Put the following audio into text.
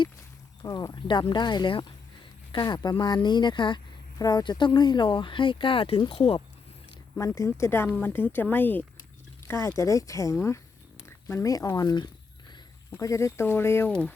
ก็ดำได้แล้ว กล้าประมาณนี้นะคะ เราจะต้องให้รอให้กล้าถึงขวบ มันถึงจะดำมันถึงจะไม่ กล้าจะได้แข็ง มันไม่อ่อน มันก็จะได้โตเร็ว